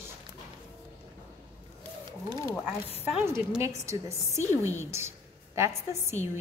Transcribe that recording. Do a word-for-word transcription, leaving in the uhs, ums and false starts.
Oh, I found it next to the seaweed. That's the seaweed.